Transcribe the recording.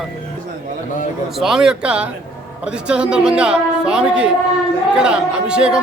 స్వామి యొక్క ప్రతిష్ట సందర్భంగా స్వామికి ఇక్కడ అభిషేకం.